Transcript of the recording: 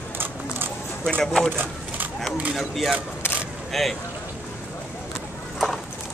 Kwenda boda, narudi hapa. Hey.